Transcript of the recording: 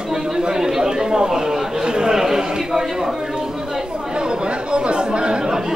Bir böyle bir böyle olduğuna dair. Orası.